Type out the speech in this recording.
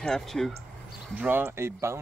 Have to draw a boundary.